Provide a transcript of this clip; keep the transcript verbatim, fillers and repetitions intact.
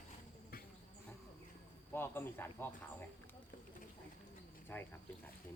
ฟอกก็มีสารฟอกขาวไง ใช่ครับเป็นสารเค